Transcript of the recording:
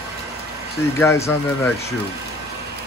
See you guys on the next shoot.